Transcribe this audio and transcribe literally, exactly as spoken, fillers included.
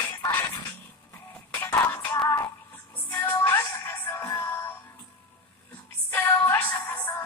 We still worship is alive. We still worship is alive.